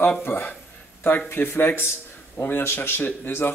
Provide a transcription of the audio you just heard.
Hop, tac, pied flex. On vient chercher les orteils.